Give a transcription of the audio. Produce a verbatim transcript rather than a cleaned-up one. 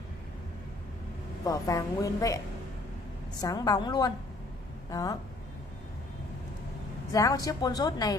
Vỏ vàng nguyên vẹn, sáng bóng luôn. Đó. Giá của chiếc Poljot này.